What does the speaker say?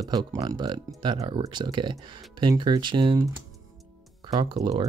Pokemon, but that artwork's okay. Pincurchin, Crocalor.